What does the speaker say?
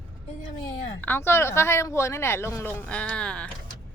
ไม่ทำยังไงอ่ะ เอาก็ให้ทั้งพวงนั่นแหละลงลง